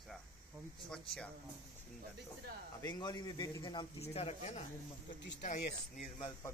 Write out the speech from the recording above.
स्वच्छ, सुंदर। तो बंगाली में बेटी का नाम तिष्ठा रखते हैं ना, तो तिष्ठा, यस, निर्मल।